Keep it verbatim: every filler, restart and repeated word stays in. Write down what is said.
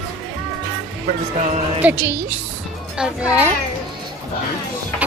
Breakfast time. The juice over there.